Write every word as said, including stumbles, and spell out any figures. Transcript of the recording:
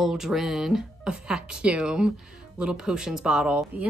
Cauldron, a vacuum, little potions bottle. The